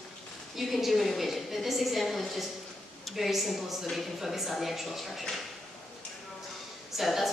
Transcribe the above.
You can do in a widget, but this example is just very simple so that we can focus on the actual structure. So that's